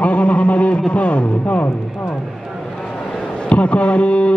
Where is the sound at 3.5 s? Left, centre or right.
Left.